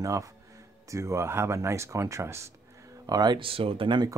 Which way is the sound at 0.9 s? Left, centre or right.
Right.